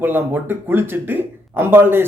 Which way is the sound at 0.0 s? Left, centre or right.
Right.